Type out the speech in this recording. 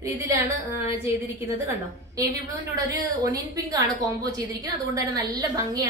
രീതിയിലാണ് ചെയ്തിരിക്കുന്നത്. കണ്ടോ, നേവി ബ്ലൂവിന്റെ കൂടെ ഒരു ഒനിയൻ പിങ്ക് ആണ് കോംബോ ചെയ്തിരിക്കുന്നത്. അതുകൊണ്ട് തന്നെ നല്ല ഭംഗിയാണ്.